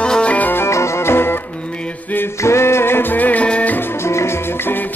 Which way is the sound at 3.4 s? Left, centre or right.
Left.